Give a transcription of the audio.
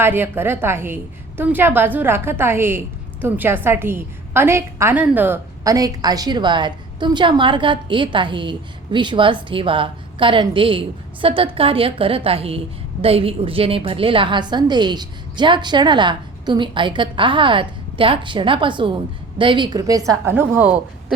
कार्य करत आहे, तुमच्या बाजू राखत आहे. तुमच्यासाठी अनेक आनंद, अनेक आशीर्वाद तुमच्या मार्गात येत आहे. विश्वास ठेवा, कारण देव सतत कार्य करत आहे. दैवी ऊर्जेने भरलेला हा संदेश ज्या क्षणाला तुम्ही ऐकत आहात, त्या क्षणापासून दैवी कृपेचा अनुभव.